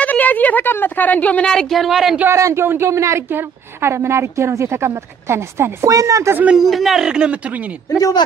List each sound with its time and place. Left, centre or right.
0.0 s a woman's voice: left
1.5 s speech: centre
2.2 s a woman's voice: right
6.5 s speech: centre